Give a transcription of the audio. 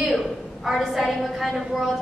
You are deciding what kind of world.